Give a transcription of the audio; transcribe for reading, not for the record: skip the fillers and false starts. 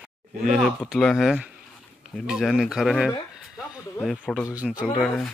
ये है पुतला है, ये डिजाइन घर है, ये फोटो सेशन चल रहा है।